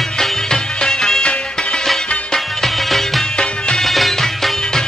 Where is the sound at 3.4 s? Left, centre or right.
Centre.